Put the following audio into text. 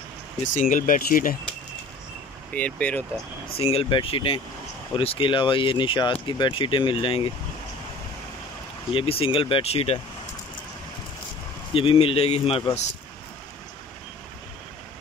ये single bedsheet है, पेर पेर होता है, सिंगल बेडशीटें। और इसके अलावा ये निशात की बेडशीटें मिल जाएंगी। ये भी सिंगल बेडशीट है, ये भी मिल जाएगी हमारे पास।